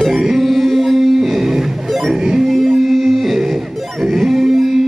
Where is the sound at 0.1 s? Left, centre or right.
Centre.